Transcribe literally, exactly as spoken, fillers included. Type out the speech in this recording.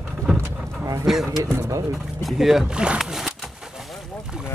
My head hitting the boat. Yeah.